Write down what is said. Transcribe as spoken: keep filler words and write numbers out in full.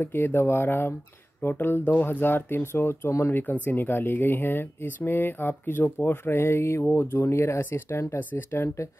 के द्वारा टोटल दो हज़ार तीन सौ चौवन वैकेंसी निकाली गई हैं। इसमें आपकी जो पोस्ट रहेगी वो junior assistant, assistant.